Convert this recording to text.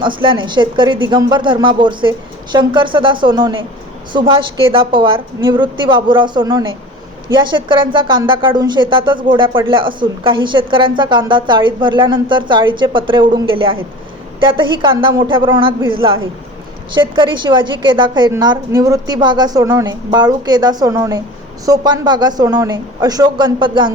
असल्याने शेतकरी दिगंबर धर्मा बोरसे, शंकर सदा सोनवणे, सुभाष केदा पवार, निवृत्ती बाबुराव सोनवणे या शेतकऱ्यांचा कांदा काढून शेतातच गोड्या पडल्या असून काही शेतकऱ्यांचा कांदा चाळीत भरल्यानंतर चाळीचे पत्रे उडून गेले आहेत. त्यातही कांदा मोठ्या प्रमाणात भिजला आहे. शेतकरी शिवाजी केदा खैरनार, निवृत्ती भागा सोनवणे, बाळू केदा सोनवणे, सोपान भागा सोनवणे, अशोक गणपत.